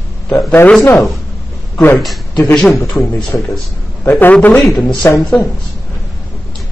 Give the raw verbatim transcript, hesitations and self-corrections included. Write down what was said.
There is no great division between these figures. They all believed in the same things.